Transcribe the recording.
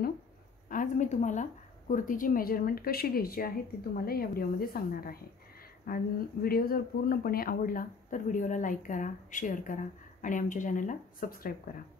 आज मी तुम्हाला कुर्तीची मेजरमेंट कशी घ्यायची आहे ती तुम्हाला या व्हिडिओमध्ये सांगणार आहे. आणि व्हिडिओ जर पूर्णपणे आवडला तर व्हिडिओला लाईक करा, शेअर करा आणि आमच्या चॅनलला सबस्क्राईब करा.